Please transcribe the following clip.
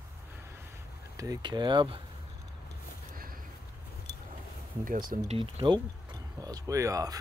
Day cab. I'm guessing D. Nope, I was way off.